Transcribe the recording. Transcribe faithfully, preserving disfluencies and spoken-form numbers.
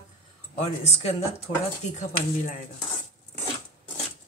और इसके अंदर थोड़ा तीखापन भी लाएगा।